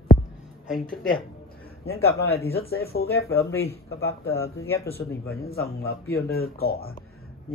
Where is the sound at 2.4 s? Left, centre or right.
Left.